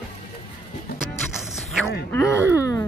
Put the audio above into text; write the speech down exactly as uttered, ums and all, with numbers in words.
Mm.